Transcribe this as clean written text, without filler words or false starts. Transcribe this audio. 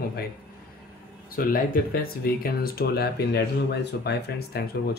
Mobile. So like that friends, we can install app in Redmi mobile. So bye friends, thanks for watching.